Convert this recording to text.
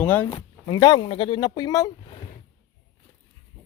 Nga, Mang Dong, nagadu napoy mo.